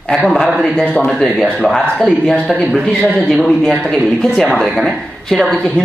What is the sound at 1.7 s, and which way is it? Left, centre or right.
Speech, centre.